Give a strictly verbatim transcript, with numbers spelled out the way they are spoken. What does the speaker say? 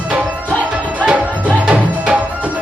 (no speech)